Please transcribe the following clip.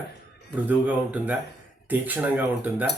మృదువుగా ఉంటుందా, తీక్షణంగా ఉంటుందా?